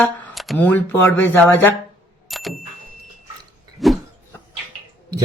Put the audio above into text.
মূল পর্বে যাওয়া যাক।